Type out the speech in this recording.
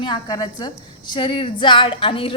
आकाराचं शरीर जाड आणि.